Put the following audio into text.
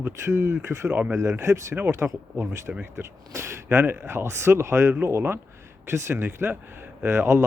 Bütün küfür amellerin hepsine ortak olmuş demektir. Yani asıl hayırlı olan kesinlikle Allah.